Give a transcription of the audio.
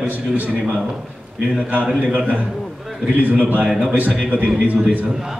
भइसकेको सिनेमा हो, विभिन्न कारणले गर्दा रिलिज हुन पाएन। वैशाख 1 गते रिलिज हुँदैछ।